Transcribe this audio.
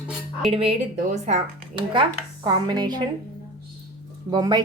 వేడి వేడి దోశ, ఇంకా కాంబినేషన్ బొంబాయి.